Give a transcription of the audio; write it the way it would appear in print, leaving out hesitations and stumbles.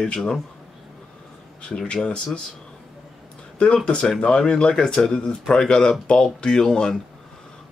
Age of them. See their Genesis. They look the same now. I mean, like I said, it's probably got a bulk deal on.